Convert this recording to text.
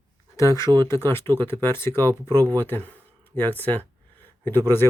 Так що от така штука, тепер цікаво попробувати, як це відобразило.